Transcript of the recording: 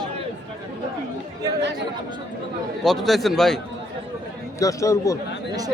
কত চাইছেন ভাই? 150-র উপর।